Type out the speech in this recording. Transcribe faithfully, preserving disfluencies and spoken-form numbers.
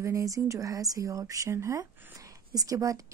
Galvanising जो है सही ऑप्शन है। इसके बाद।